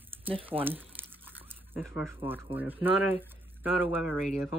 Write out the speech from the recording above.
This one, this Rushwatch one, it's not a weather radio. It's